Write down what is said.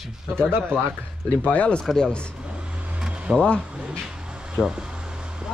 Até a da placa. Limpar elas? Cadê elas? Tá lá? Aqui, ó.